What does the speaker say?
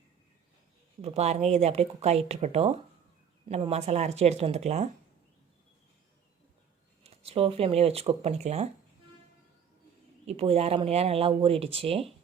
இப்போ பாருங்கள், இது அப்படியே குக் ஆகிட்டுருக்கட்டும். நம்ம மசாலா அரைச்சி எடுத்துகிட்டு வந்துக்கலாம். ஸ்லோ ஃப்ளேம்லேயே வச்சு குக் பண்ணிக்கலாம். இப்போது இது அரை மணி நேரம் நல்லா ஊறிடுச்சு.